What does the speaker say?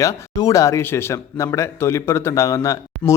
ചൂടാറിയ ശേഷം നമ്മുടെ തൊലിപ്പുറത്തുണ്ടാകുന്ന